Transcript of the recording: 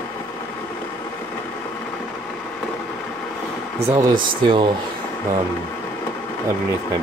Zelda's still underneath my